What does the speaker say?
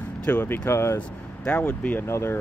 to it, because that would be another